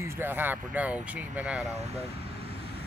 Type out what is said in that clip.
Use that hyper dog. She ain't been out all day.